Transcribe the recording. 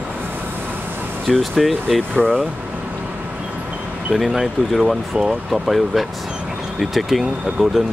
Tuesday, April 29, 2014, Toa Payoh Vets. They're taking a golden